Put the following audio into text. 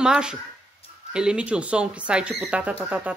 Macho, ele emite um som que sai tipo tá, tá, tá, tá, tá,